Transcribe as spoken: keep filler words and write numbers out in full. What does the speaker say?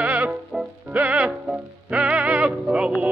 Всех, всех зову.